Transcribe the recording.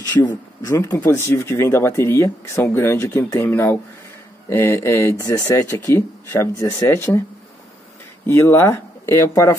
Junto com o positivo que vem da bateria, que são grandes aqui no terminal 17 aqui, chave 17, né? E lá é o parafuso.